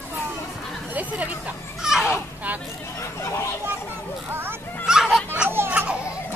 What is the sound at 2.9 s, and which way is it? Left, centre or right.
Speech, left.